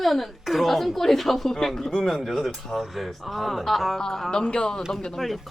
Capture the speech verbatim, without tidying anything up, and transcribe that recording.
그 그럼. 가슴골이 다 보이고. 그럼 입으면 여자들 다 이제 아, 반한다니까. 아, 아, 넘겨 넘겨 넘겨. 빨리.